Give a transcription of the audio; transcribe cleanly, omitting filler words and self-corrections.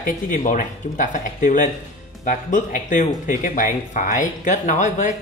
Cái chiếc gimbal này chúng ta phải active lên, và bước active thì các bạn phải kết nối với.